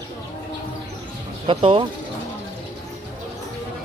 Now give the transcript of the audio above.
Kato?